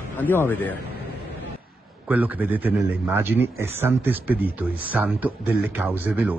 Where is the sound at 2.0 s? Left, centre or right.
Centre.